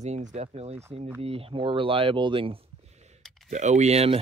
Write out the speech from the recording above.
Lezynes definitely seem to be more reliable than the OEM